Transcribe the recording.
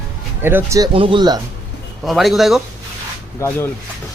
এটা হচ্ছে অনুকূলদা। তোমার বাড়ি কোথায় গো? গাজল।